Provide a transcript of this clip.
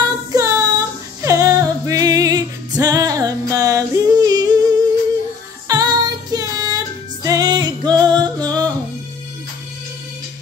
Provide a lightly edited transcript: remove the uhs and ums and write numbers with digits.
Come every time I leave? I can't stay gone long.